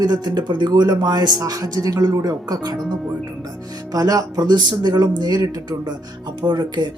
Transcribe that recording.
ജീവിതത്തിന്റെ പ്രതികൂലമായ സാഹചര്യങ്ങളിലൂടെ ഒക്കെ കടന്നു പോയിട്ടുണ്ട്. പല പ്രതിസന്ധികളും നേരിട്ടിട്ടുണ്ട്. അപ്പോഴൊക്കെ